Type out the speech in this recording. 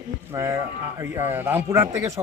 রামপুরহাট থেকে।